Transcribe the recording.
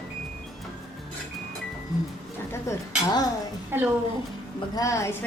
आता कर. हाय. हॅलो. बघा.